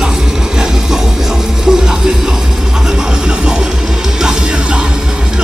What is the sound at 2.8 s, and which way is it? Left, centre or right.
Scratch, right.